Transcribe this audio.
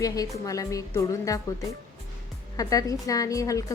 आहे, तुम्हाला मी एक तोडून दाखवते. हातात घेतला आणि हलकं.